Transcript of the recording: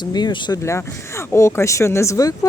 Розумію, що для ока, що не звикло.